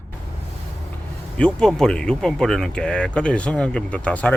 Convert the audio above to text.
6번 뿌리, 6번 뿌리는 깨끗하게 성향점도 다 살아.